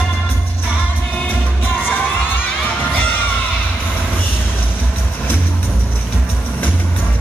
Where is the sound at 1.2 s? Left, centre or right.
Left.